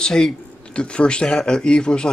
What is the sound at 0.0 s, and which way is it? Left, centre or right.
Speech, centre.